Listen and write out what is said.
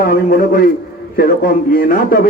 আমি মনে করি সেরকম ইয়ে না, তবে।